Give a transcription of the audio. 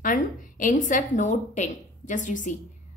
And ends at node 10. Just you see.